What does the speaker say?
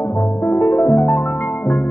(no speech)